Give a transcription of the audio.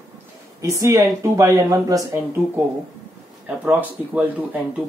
इसी N2 by N1 plus N2 को approx equal to N2।